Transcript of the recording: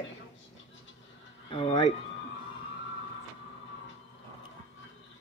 All right.